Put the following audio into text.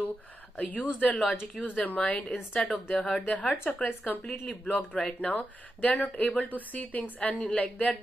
Use their logic, use their mind instead of their heart. Their heart chakra is completely blocked right now. They are not able to see things, and like they are